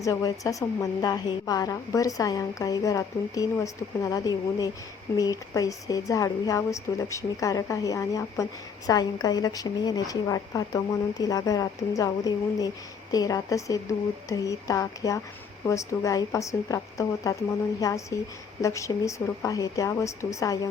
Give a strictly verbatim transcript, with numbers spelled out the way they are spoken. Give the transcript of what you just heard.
जवळचा संबंध आहे. बारा. भर सायंकाळी घरातून तीन वस्तू कुणाला देऊ नये. मीठ, पैसे, झाडू ह्या वस्तू लक्ष्मीकारक आहे आणि आपण सायंकाळी लक्ष्मी येण्याची वाट पाहतो म्हणून तिला घरातून जाऊ देऊ नये. तेरा. तसेच दूध, दही, ताक ह्या वस्तू गायीपासून प्राप्त होतात म्हणून ह्याही लक्ष्मी स्वरूप आहे. त्या वस्तू सायं.